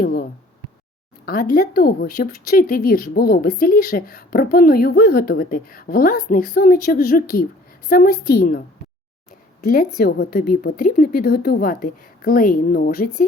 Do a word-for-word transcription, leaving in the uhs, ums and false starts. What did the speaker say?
А для того, щоб вчити вірш було веселіше, пропоную виготовити власних сонечок жуків самостійно. Для цього тобі потрібно підготувати клей, ножиці.